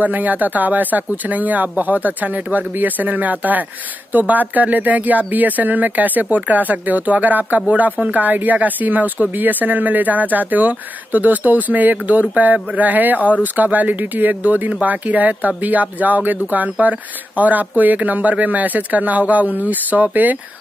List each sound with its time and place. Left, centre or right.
0.0 s speech: right